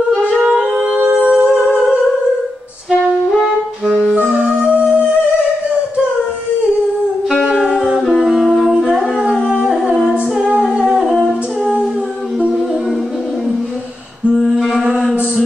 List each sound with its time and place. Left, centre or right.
0.6 s music: centre
1.2 s humming: right
1.6 s music: right
3.3 s music: centre
4.2 s music: right
7.6 s music: centre
8.2 s music: centre
10.7 s music: centre
14.3 s music: centre
14.6 s mantra: centre